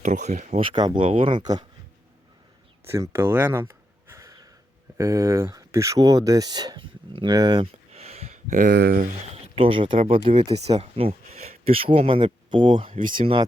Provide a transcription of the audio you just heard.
Трохи важка була оранка цим пеленом. Пішло десь, теж треба дивитися, ну, пішло в мене по 18.